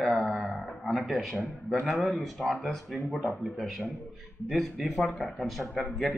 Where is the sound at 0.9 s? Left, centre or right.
Centre.